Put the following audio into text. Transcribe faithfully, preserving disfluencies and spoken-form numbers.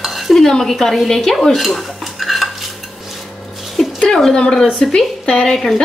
ഇതിന് നമുക്ക് ഈ കറിയിലേക്ക് ഒഴിച്ചു കൊടുക്കാം. ഇത്രയേ ഉള്ളൂ, നമ്മുടെ റെസിപ്പി തയ്യാറായിട്ടുണ്ട്.